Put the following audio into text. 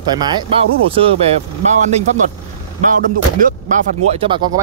Thoải mái, bao rút hồ sơ về, bao an ninh pháp luật, bao đâm đụng ngập nước, bao phạt nguội cho bà con.